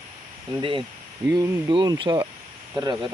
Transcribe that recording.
Hindi eh. Yun doon sa Tara.